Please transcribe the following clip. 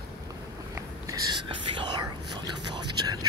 This is a floor from the 4th century.